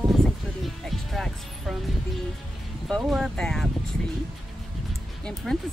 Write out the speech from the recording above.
Including extracts from the baobab tree. In parentheses,